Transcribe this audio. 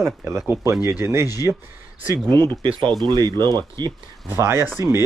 né? Ela é da companhia de energia. Segundo o pessoal do leilão aqui, vai assim mesmo.